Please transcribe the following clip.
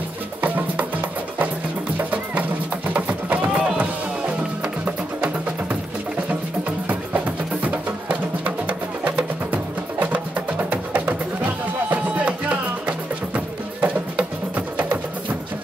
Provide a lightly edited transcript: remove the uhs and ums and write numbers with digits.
Uganda versus Kenya.